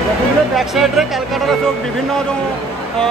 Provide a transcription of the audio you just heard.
ଦେଖୁଥିଲେ ବ୍ୟାକ୍ ସାଇଡ଼୍ରେ କାଲକାଟାର ସବୁ ବିଭିନ୍ନ ଯେଉଁ।